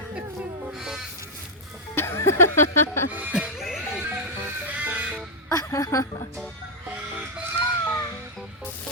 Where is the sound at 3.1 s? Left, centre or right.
Right.